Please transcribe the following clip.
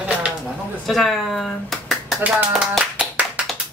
짜잔! 완성됐습니다. 짜잔! 짜잔!